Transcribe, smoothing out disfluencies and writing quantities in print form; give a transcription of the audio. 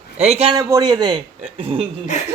এইখানে পড়িয়ে দে।